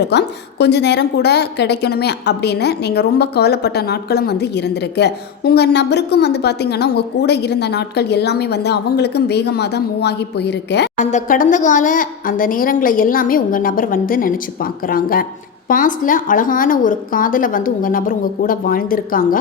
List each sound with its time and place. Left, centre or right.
0.0 s a woman's voice: left
10.9 s a woman's voice: left